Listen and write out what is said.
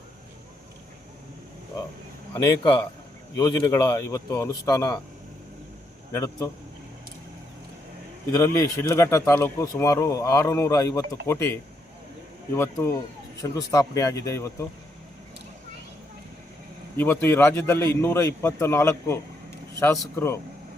ಅನೇಕ ಯೋಜನೆಗಳ ಇವತ್ತು ಅನುಷ್ಠಾನ ನಡೆಯಿತು. ಇದರಲ್ಲಿ ಶಿಡ್ಲಘಟ್ಟ ತಾಲೂಕು ಸುಮಾರು 650 ಕೋಟಿ ಇವತ್ತು ಶಂಕುಸ್ಥಾಪನೆಯಾಗಿದೆ. ಇವತ್ತು ಈ ರಾಜ್ಯದಲ್ಲಿ 224 ಶಾಸಕರು.